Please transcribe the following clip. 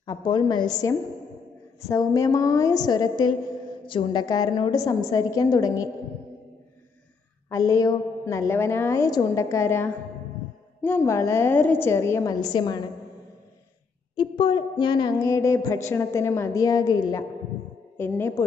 അപ്പോൾ മത്സ്യം സൗമ്യമായ സ്വരത്തിൽ ചൂണ്ടക്കാരനോട് സംസാരിക്കാൻ തുടങ്ങി. അല്ലയോ നല്ലവനായ ചൂണ്ടക്കാരാ, ഞാൻ വളരെ ചെറിയ മത്സ്യമാണ്. ഇപ്പോൾ ഞാൻ അങ്ങയുടെ ഭക്ഷണത്തിന് മതിയാകയില്ല. എന്നെ.